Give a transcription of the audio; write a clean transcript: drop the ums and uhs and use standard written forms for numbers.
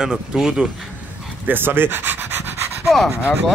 Tudo. É só ver. Bom, agora.